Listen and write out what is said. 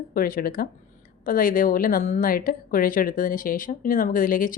കുഴച്ചെടുക്കാം. അപ്പോൾ അത് ഇതേപോലെ നന്നായിട്ട് കുഴച്ചെടുത്തതിന് ശേഷം ഇനി നമുക്കിതിലേക്ക്